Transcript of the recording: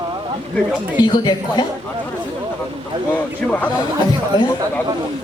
이거 내 거야? 아, 내 거야?